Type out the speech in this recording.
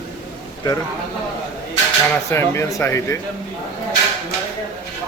तर छान असं ॲम्बियन्स आहे इथे.